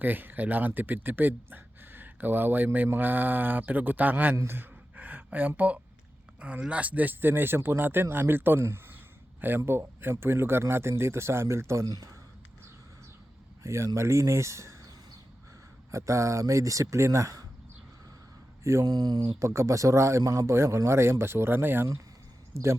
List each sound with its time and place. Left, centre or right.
0.0 s speech: right
4.4 s a sound: right
6.4 s speech: centre; by 11.9 s right
11.9 s speech: right
13.6 s speech: right
15.9 s speech: right
18.6 s speech: right
18.9 s speech: right
19.4 s speech: right
20.5 s speech: right